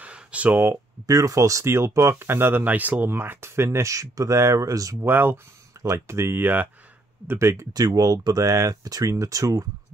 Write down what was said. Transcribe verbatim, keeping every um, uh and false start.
So beautiful steel book, another nice little matte finish there as well, like the uh, the big dual there between the two.